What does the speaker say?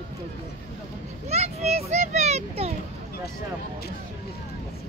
ما في سبت.